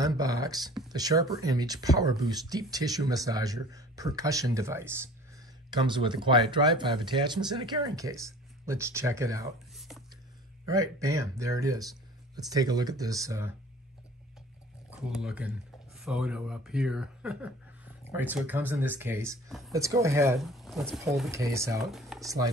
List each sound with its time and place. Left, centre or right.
0.0 s speech: centre
14.9 s speech: centre